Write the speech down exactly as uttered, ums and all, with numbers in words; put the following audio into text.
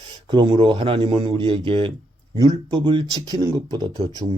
그러므로 하나님은 우리에게 율법을 지키는 것보다 더 중요한